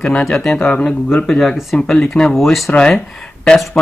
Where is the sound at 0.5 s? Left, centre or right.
Centre.